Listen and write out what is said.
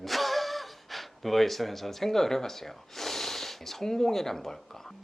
누워있으면서 생각을 해봤어요. 성공이란 뭘까?